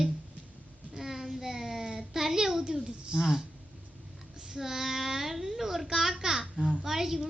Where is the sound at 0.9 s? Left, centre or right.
Centre.